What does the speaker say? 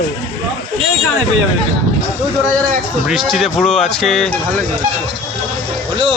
বৃষ্টিতে পুরো আজকে।